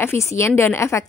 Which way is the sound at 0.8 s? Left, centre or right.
Left.